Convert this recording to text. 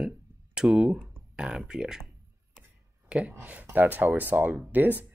2 ampere. Okay, that's how we solve this.